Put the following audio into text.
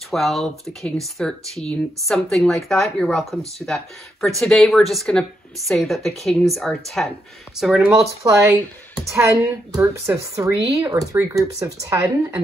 12, the kings 13, something like that. You're welcome to do that. For today, we're just gonna say that the kings are 10. So we're gonna multiply 10 groups of 3 or 3 groups of 10, and